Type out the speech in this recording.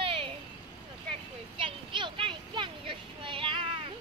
我在水下，你给我看一下你的水啦。